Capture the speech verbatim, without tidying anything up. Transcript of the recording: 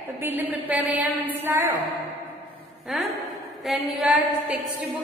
Bill prepare ചെയ്യാൻ മനസ്സിലായോ? Then your text book.